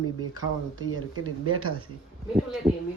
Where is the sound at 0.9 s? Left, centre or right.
Right.